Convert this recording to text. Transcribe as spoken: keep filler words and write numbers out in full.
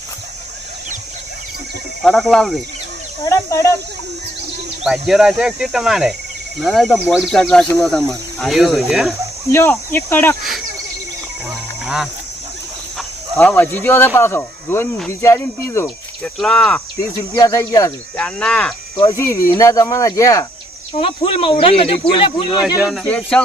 કડક લાવજે. કડક કડક. ભાજ્યો રાખે કે તમારે? ના ના, એ તો બોડી કાર્ડ રાખેલો તમારે. એવું છે? લ્યો એક કડક. હા. હા, વધી ગયો છે પાછો, જોઈને વિચારીને પીજો. કેટલા? ત્રીસ રૂપિયા થઈ ગયા છે. ચારના? તો પછી વીના જમાના જ્યાં. આમાં ફૂલ મવડન બધું ફૂલે ફૂલ નાખેલું છે. સ્પેશિયલ.